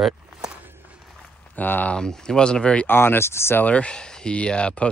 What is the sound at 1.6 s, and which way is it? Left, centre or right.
Speech, left.